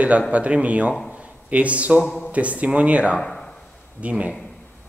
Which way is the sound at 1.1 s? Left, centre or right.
Right.